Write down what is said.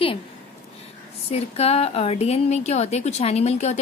Circadian में क्या होते हैं, कुछ एनिमल क्या होते हैं?